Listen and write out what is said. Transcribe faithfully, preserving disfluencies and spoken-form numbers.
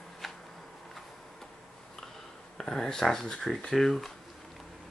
Alright, Assassin's Creed two.